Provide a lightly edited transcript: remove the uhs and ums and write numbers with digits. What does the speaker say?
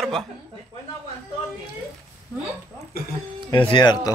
Después no aguantó, tío. Es cierto.